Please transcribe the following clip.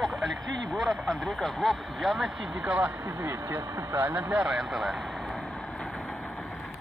Алексей Егоров, Андрей Козлов, Яна Сидикова. Известия специально для РЕН-ТВ.